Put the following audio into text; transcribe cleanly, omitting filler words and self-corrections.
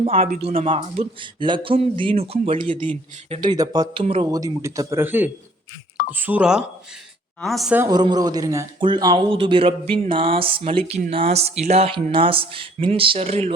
ஆபிதூன மா அபுத் லக்கும் தீனுக்கும் வலிய தீன் என்று இதை 10 முறை ஓதி முடித்த பிறகு சூரா நாச ஒரு முறை ஓதிருங்க. குல் அஊது பி ரப்பின் நாஸ் மலிக்கின் நாஸ் இலாஹின் நாஸ் மின் ஷர்ரில்.